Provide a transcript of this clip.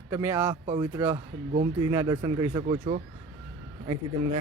તમે આ પવિત્ર ગોમતીના દર્શન કરી શકો છો. અહીંથી તમને.